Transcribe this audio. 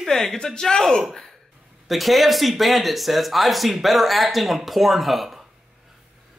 Thing. It's a joke. The KFC Bandit says, I've seen better acting on Pornhub.